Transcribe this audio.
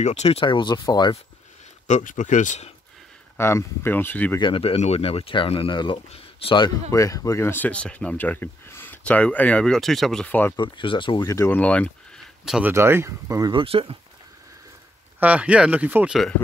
We got two tables of five booked because, be honest with you, we're getting a bit annoyed now with Karen and her lot. So we're going to sit. No, I'm joking. So anyway, we got two tables of five booked because that's all we could do online t'other day when we booked it. Yeah, looking forward to it.